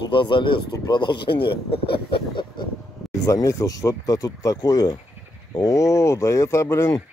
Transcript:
Туда залез, тут продолжение. Заметил, что-то тут такое. О, да это, блин.